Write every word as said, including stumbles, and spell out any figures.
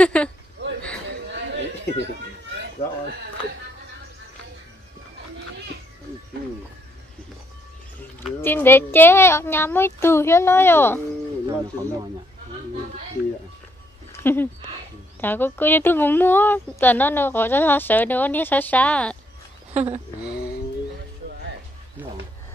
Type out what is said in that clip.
Tin để chế ở nhà mới từ hết rồi. Chả có cứ tôi muốn mua, tại nó nó có cho sợ nữa, đi xa xa.